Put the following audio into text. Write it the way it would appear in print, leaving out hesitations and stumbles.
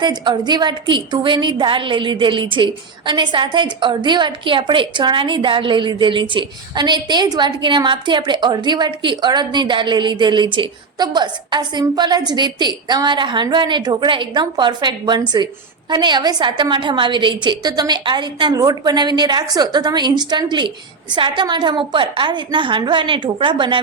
જ અડધી વાટકી તુવેરની દાળ લઈ લીધેલી છે અને સાથે જ અડધી વાટકી આપણે ચણાની દાળ લઈ લીધેલી છે અને તે જ વાટકીના માપથી આપણે અડધી વાટકી અડદની દાળ લઈ લીધેલી છે. તો બસ, આ સિમ્પલ જ રીતથી તમારા હાંડવા અને ઢોકળા એકદમ પરફેક્ટ બનશે. અને હવે સાતમ આઠમ આવી રહી છે, તો તમે આ રીતના લોટ બનાવીને રાખશો તો તમે ઇન્સ્ટન્ટલી સાતમ આઠમ ઉપર આ રીતના હાંડવા અને ઢોકળા બનાવી.